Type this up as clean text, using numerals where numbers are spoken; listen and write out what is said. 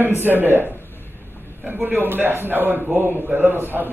من سماع. كنقول لهم الله يحسن عوانكم وكذا، أنا صحاب.